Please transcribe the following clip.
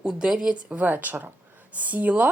У 9 вечора. Сіла.